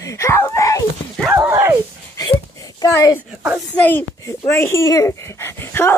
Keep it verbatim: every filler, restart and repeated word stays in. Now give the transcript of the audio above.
Help me! Help me! Guys, I'm safe right here. Help.